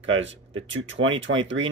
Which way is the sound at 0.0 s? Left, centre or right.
Right.